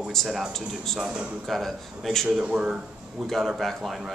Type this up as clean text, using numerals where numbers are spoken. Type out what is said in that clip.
We'd set out to do. So I think we've got to make sure that we got our back line right.